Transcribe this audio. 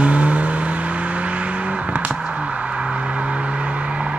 (no speech)